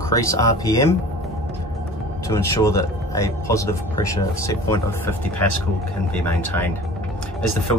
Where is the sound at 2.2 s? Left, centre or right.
Centre.